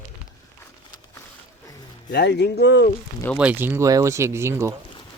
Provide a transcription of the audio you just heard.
લાલ ઝીંગો. જો ભાઈ, ઝીંગો આવ્યો છે એક ઝીંગો.